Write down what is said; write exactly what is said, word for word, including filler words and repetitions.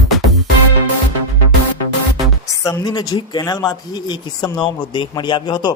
સમની નજીક કેનાલમાંથી એક ઇસમનો મૃતદેહ મળી આવ્યો હતો.